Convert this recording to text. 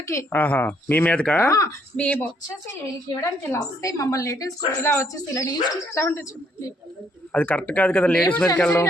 ఆహా, మీ మీదకా? మేము వచ్చేసి వీళ్ళకి ఇవ్వడానికి ఇలా వస్తే మమ్మల్ని నెట్టేసుకుని ఇలా వచ్చేసి ఇలా నిల్చుంటే ఎలా ఉంటుంది చెప్పండి. అది కరెక్ట్ కాదు కదా, లేడీస్ మీదకి వెళ్ళడం.